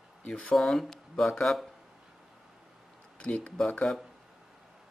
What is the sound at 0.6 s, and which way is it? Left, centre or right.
Speech, centre.